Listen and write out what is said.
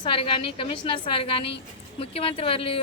Sir కానీ, commissioner sir కానీ, ముఖ్యమంత్రి.